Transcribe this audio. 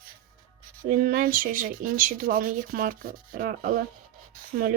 Він менший за інші два моїх маркера, але малює.